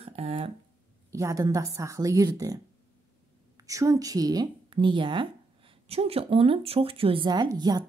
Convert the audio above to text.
Yadında saxlayırdı. Çünki, niyə? Çünki onun çox gözəl yad.